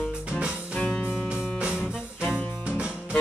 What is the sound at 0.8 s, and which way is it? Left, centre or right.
Music, left.